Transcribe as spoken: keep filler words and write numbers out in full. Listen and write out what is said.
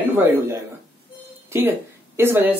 Wide हो जाएगा, ठीक है। इस वजह।